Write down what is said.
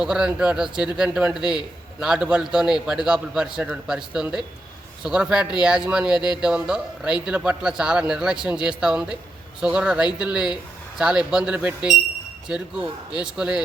Sugar అంటే చెరుకు అటువంటిది నాటుబళ్ళతోని పడిగాపులు పరిచినటువంటి పరిస్థితి ఉంది. షుగర్ ఫ్యాక్టరీ యాజమాన్యం ఏదైతే ఉందో రైతుల పట్ల చాలా నిర్లక్ష్యం చేస్తూ ఉంది. షుగర్ రైతుల్ని చాలా ఇబ్బందులు పెట్టి చెరుకు వేసుకోలే.